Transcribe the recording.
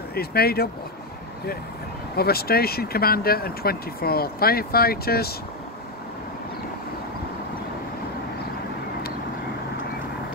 Is made up of a station commander and 24 firefighters.